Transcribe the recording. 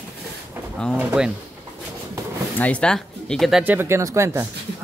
Oh, bueno. Ahí está. ¿Y qué tal, Chepe? ¿Qué nos cuenta?